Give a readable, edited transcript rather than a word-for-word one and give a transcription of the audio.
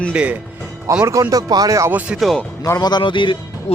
অমরকণ্টক পাহাড়ে অবস্থিত নর্মদা নদীর।